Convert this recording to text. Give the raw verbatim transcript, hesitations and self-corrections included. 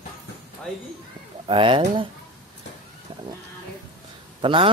Alah. Tenang.